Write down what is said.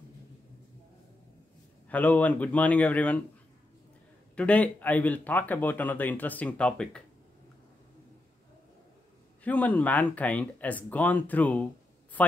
Hello and good morning everyone. Today I will talk about another interesting topic. Human mankind has gone through five